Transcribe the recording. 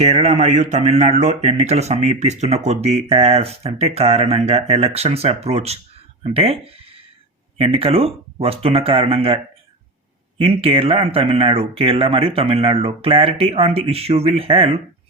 కేరళ మరియు తమిళనాడులో ఎన్నికలు సమీపిస్తున్న కొద్దీ, యాజ్ అంటే కారణంగా, ఎలక్షన్స్ అప్రోచ్ అంటే ఎన్నికలు వస్తున్న కారణంగా, in Kerala and Tamil Nadu, Kerala మరియు తమిళనాడులో, clarity on the issue will help.